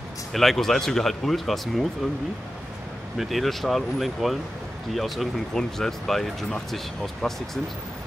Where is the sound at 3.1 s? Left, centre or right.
Centre.